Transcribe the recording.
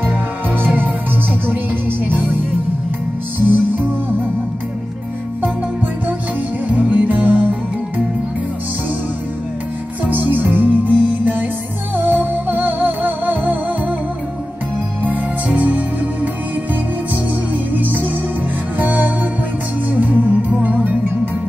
谢谢，谢谢鼓励，谢谢你。是我放袂落彼个人，心总是为你来所放。一定一生，咱过情关。